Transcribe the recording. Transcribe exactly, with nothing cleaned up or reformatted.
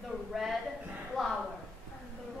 The red flower.